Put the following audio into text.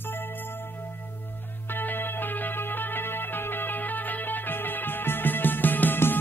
(no speech)